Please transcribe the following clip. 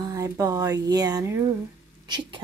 I buy chicken.